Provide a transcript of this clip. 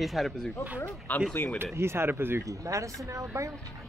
He's had a Pizookie. Oh, for real? I'm clean with it. He's had a Pizookie. Madison, Alabama?